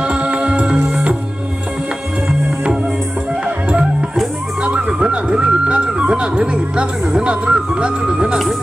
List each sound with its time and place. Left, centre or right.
0.0 s music: right
3.4 s music: centre
4.6 s speech: centre